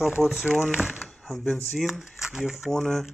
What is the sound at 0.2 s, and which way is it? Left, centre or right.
Speech, centre.